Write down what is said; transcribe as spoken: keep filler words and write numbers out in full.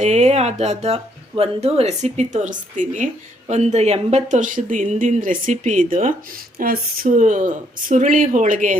ಆದಾದ ಒಂದು ರೆಸಿಪಿ ತೋರಿಸ್ತೀನಿ. ಒಂದು ಎಂಬತ್ತು ವರ್ಷದ ಹಿಂದಿನ ರೆಸಿಪಿ ಇದು, ಸು ಸುರುಳಿ ಹೋಳಿಗೆ.